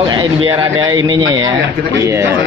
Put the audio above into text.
Biar ada ininya ya. Iya.